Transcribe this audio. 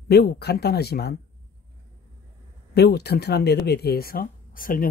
매우 간단하지만 매우 튼튼한 매듭에 대해서 설명.